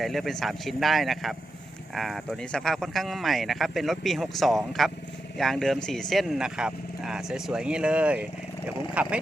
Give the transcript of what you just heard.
เลือกเป็น 3 ชิ้นได้นะครับ ตัวนี้สภาพค่อนข้างใหม่นะครับ เป็นรถปี 62 ครับ ยางเดิม 4 เส้นนะครับสวยๆอย่างนี้เลย เดี๋ยวผมขับให้